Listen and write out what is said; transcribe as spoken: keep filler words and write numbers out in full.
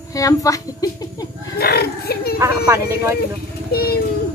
แฮมไฟ อ่ะปั่นให้เด็กน้อยกินดู